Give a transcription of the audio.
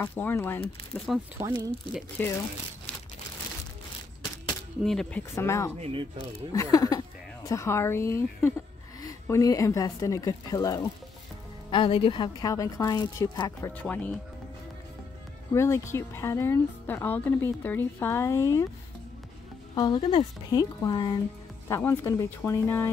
Ralph Lauren one. This one's 20. You get two. You need to pick some out. New pillows. We were down. Tahari. We need to invest in a good pillow. They do have Calvin Klein 2-pack for 20. Really cute patterns. They're all going to be 35. Oh, look at this pink one. That one's going to be 29.